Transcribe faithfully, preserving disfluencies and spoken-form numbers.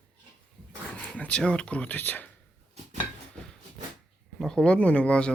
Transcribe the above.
А ця от крутиться. На холодну не влазила.